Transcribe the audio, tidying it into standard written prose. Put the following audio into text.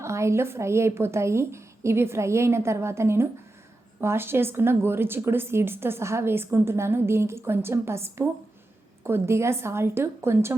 ఆయిల్లో ఫ్రై అయిపోతాయి. ఇవి ఫ్రై అయిన తర్వాత నేను వాష్ చేసుకున్న గోరుచిక్కుడు సీడ్స్తో సహా వేసుకుంటున్నాను. దీనికి కొంచెం పసుపు, కొద్దిగా సాల్ట్, కొంచెం.